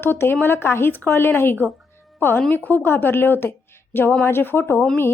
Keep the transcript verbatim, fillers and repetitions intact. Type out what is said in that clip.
होते मला काहीच कळले नाही गं, पण मी खूप घाबरले होते. जेव्हा माझे फोटो मी.